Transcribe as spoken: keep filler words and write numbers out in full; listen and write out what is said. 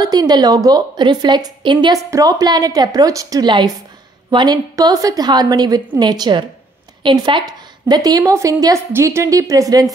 In the logo reflects India's pro-planet approach to life, one in perfect harmony with nature. In fact, the theme of India's G twenty presidency